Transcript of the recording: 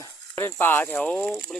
เล่นป่าแถวบริ